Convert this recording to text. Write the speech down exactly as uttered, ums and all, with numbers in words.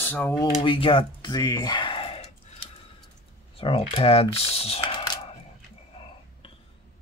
So we got the thermal pads.